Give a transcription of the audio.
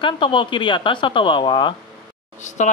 Tekan tombol kiri atas atau bawah. Setelah